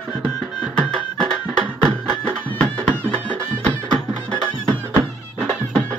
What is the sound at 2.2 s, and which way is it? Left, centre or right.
Music, centre.